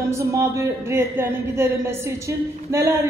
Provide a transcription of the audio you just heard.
Mağduriyetlerinin giderilmesi için neler